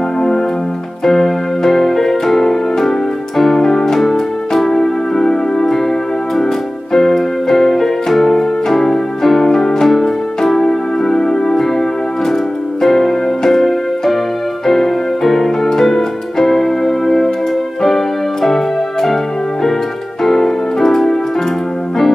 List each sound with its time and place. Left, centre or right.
1.0 s music: centre
6.9 s music: centre
12.8 s music: centre
20.2 s keyboard: centre